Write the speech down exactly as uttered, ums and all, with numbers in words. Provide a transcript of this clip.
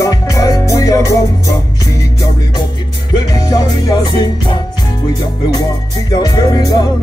And pipe we a come from. She carry bucket, well we carry a zinc pot. We have to walk for a very long.